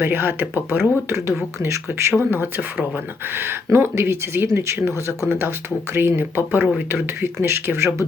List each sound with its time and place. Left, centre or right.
0.0 s speech: right
7.4 s speech: right